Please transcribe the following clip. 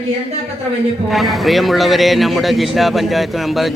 പ്രിയമുള്ളവരെ, നമ്മുടെ ജില്ലാ പഞ്ചായത്ത് മെമ്പർ.